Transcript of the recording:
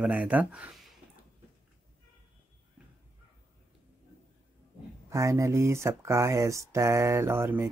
बनाया था। फाइनली सबका हेयर स्टाइल और।